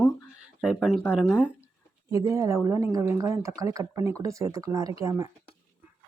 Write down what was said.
Try பண்ணி பாருங்கள். இதே அளவில் நீங்கள் வெங்காயம் தக்காளி கட் பண்ணி கூட சேர்த்துக்கலாம் அரைக்காமல்.